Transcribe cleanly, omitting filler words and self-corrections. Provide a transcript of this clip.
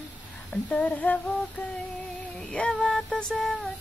डर है वो कहीं ये बात से।